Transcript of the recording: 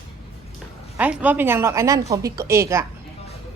ไอ้ว่าเป็นอย่างนอกไอ้นั่นของพี่เอกอะ